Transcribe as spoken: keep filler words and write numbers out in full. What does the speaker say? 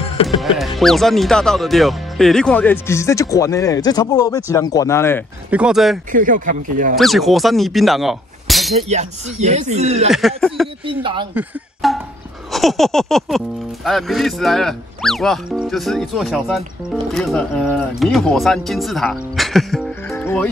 火山泥大道的对。欸，你看，欸，其实这足悬的呢，这差不多欲一人悬啊呢。你看这，翘翘坎去啊！这是火山泥槟榔哦。这椰子椰子啊，椰子槟榔。哎，比利时来了，哇，就是一座小山，这个是呃泥火山金字塔。我。